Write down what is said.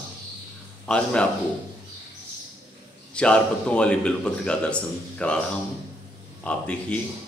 आज मैं आपको 4 पत्तों वाले बिल्वपत्र का दर्शन करा रहा हूं। आप देखिए।